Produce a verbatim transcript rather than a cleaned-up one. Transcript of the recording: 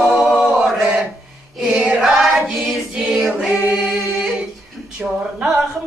Море і радість ділить. Чорна.